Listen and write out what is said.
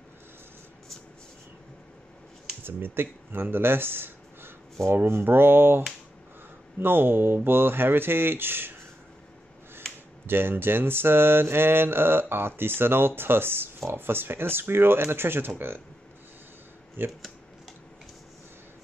It's a mythic nonetheless. Ballroom Brawl, Noble Heritage, Jan Jensen, and a Artisanal Thirst for first pack, and a squirrel and a treasure token. Yep.